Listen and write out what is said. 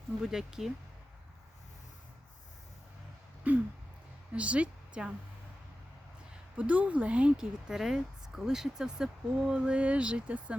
Будяки. Життя. Подув легенький вітерець, колишиться все поле, життя.